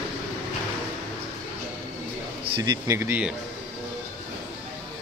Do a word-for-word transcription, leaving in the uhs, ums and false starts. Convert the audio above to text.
Сидеть нигде.